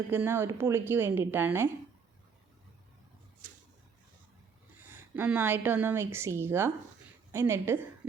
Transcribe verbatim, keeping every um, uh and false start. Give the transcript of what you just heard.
എടുക്കുന്ന ഒരു പുളിക്ക് വേണ്ടിയിട്ടാണ്. നന്നായിട്ടൊന്ന് മിക്സ് ചെയ്യുക. എന്നിട്ട്.